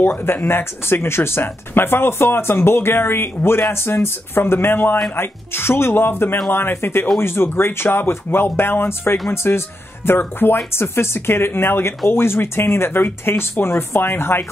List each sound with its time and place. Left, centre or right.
0.0 s speech: left